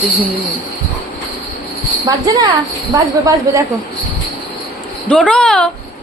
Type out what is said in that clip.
বাজছে না, বাজবে বাজবে, দেখো ডোডো।